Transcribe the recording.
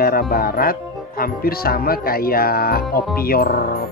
Barat, hampir sama kayak opior.